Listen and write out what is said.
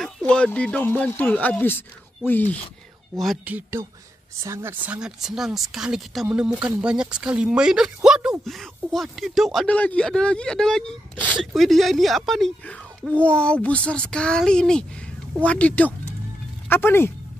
Wadidaw, mantul abis. Wih, wadidaw. Sangat-sangat senang sekali kita menemukan banyak sekali mainan. Waduh, wadidaw, ada lagi, ada lagi, ada lagi. Wih, dia ini apa nih? Wow, besar sekali ini. Wadidaw. Apa nih?